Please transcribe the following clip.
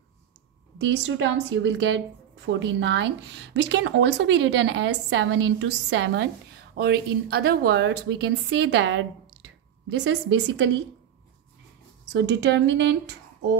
These two terms you will get 49, which can also be written as 7 into 7, or in other words we can say that this is basically, so determinant.